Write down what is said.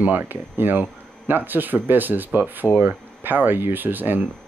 Market, you know, not just for business, but for power users and